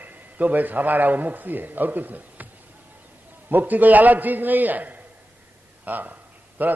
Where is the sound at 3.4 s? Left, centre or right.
Right.